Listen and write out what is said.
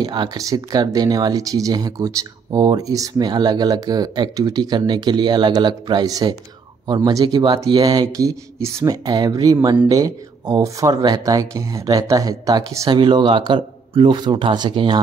आकर्षित कर देने वाली चीज़ें हैं कुछ, और इसमें अलग अलग एक्टिविटी करने के लिए अलग अलग प्राइस है। और मज़े की बात यह है कि इसमें every Monday offer रहता है ताकि सभी लोग आकर लुत्फ़ उठा सकें यहाँ।